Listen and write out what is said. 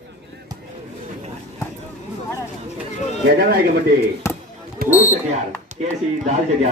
கெஜநாயக்கப்பட்டி ஊர் செட்டியார் கேசி தால் செட்டியார்.